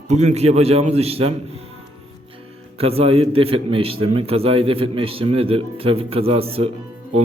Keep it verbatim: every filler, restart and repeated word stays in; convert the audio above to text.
Bugünkü yapacağımız işlem kazayı def etme işlemi. Kazayı def etme işlemi nedir? Trafik kazası